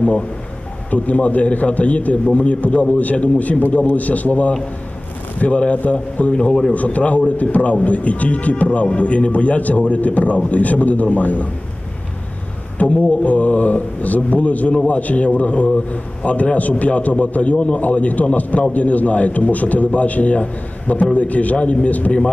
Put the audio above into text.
Тут нема де гріха таїти, бо мені подобалося, я думаю, всім подобалися слова Філарета, коли він говорив, що треба говорити правду, і тільки правду, і не бояться говорити правду, і все буде нормально. Тому були звинувачення в адресу 5-го батальйону, але ніхто насправді не знає, тому що телебачення, на превеликий жаль, ми сприймаємо.